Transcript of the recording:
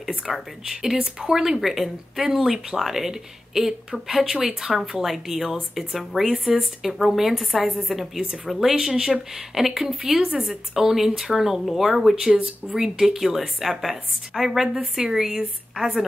Is garbage. It is poorly written, thinly plotted, it perpetuates harmful ideals, it's a racist, it romanticizes an abusive relationship, and it confuses its own internal lore, which is ridiculous at best. I read the series as an